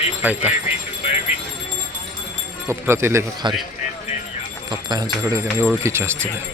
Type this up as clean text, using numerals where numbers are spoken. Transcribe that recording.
खायता. कोपरात येले का खारी. पप्पा यांच्याकडे म्हणजे ओळखीचे असते.